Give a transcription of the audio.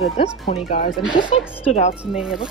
This pony, guys, and it just like stood out to me. It looks